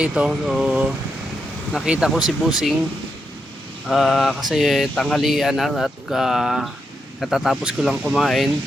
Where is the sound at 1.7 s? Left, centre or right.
Centre.